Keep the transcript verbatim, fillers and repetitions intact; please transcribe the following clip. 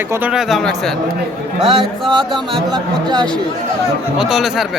কত টাকা দাম রাখছেন? ভাই, চাওয়া দাম এক লাখ পঁচাশি। কত হলে ছাড়বেন?